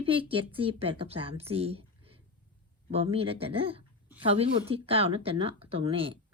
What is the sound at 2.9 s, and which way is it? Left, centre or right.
Speech, right.